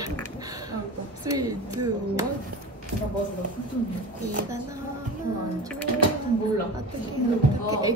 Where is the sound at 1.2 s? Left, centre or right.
Centre.